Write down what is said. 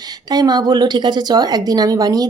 তাই মা বললো ঠিক আছে চ একদিন আমি বানিয়ে।